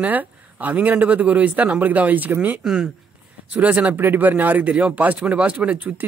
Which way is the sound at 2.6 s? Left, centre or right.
Centre.